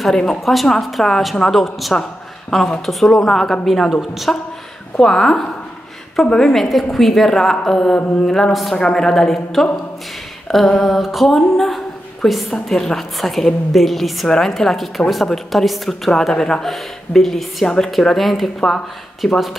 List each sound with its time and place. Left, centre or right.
0.1 s a woman's voice: centre
3.9 s a woman's voice: centre
5.0 s a woman's voice: centre
17.6 s a woman's voice: centre
17.9 s a woman's voice: centre